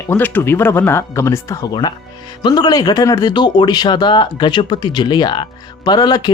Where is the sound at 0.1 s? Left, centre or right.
Centre.